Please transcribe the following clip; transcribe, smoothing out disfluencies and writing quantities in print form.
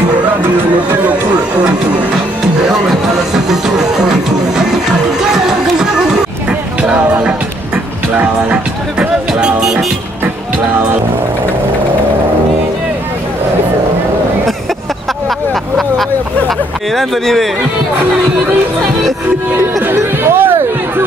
El Anthony B.